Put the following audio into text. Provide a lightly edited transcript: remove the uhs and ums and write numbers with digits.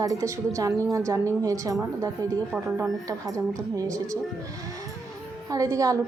গাড়িতে শুধু জার্নিং আর জার্নিং হয়েছে আমার। দেখো এদিকে পটলটা অনেকটা ভাজা মতন হয়ে এসেছে। আর এদিকে আলু।